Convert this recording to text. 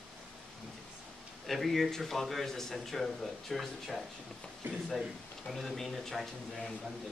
Every year, Trafalgar is the center of a tourist attraction. It's like one of the main attractions there in London.